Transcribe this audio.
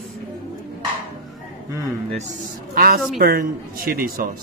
This Aspen chili sauce.